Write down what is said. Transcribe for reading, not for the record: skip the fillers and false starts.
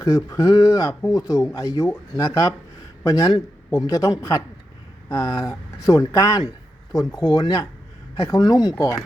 คือเพื่อผู้สูงอายุนะครับ เพราะฉะนั้นผมจะต้องผัด ส่วนก้านส่วนโคนเนี่ยให้เขานุ่มก่อน